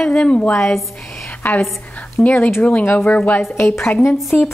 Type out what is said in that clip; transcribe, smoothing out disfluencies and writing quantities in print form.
Of them was, I was nearly drooling over, was a pregnancy.